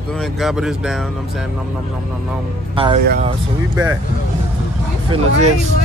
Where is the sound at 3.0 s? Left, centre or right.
Right.